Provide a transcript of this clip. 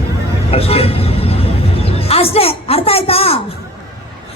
ಅಷ್ಟೇ. ಅಷ್ಟೇ, ಅರ್ಥ ಆಯ್ತಾ?